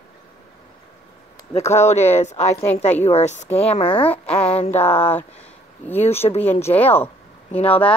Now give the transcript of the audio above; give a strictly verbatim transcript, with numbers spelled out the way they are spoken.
The code is, I think that you are a scammer and uh, you should be in jail. You know that?